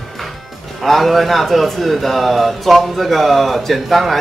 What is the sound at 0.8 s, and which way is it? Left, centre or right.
Speech, centre.